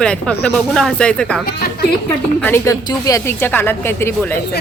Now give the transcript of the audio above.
आहेत, फक्त बघून हसायचं काम आणि गपचूप यात्रिकच्या कानात काहीतरी बोलायचं.